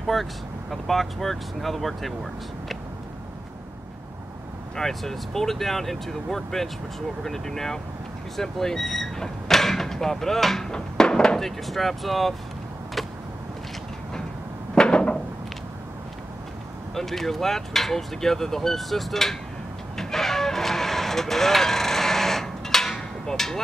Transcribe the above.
Works, how the box works, and how the worktable works. Alright, so just fold it down into the workbench, which is what we're going to do now. You simply pop it up, take your straps off, undo your latch, which holds together the whole system, flip it up, flip off the